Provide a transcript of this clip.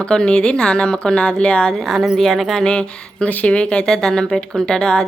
నమ్మకం నీది, నా నమ్మకం నాదిలే ఆనంది అనగానే ఇంకా శివకి అయితే దండం పెట్టుకుంటాడు. ఆది.